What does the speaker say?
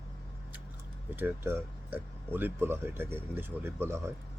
এটা এক অলিভ বলা হয়, এটাকে ইংলিশ অলিভ বলা হয়।